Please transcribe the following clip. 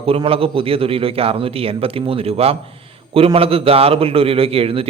കുരുമുളക് പുതിയത് ഒരു കിലോയ്ക്ക് 683 രൂപ. കുരുമുളക് ഗാർബിൾഡ് ഒരു കിലോയ്ക്ക് 700.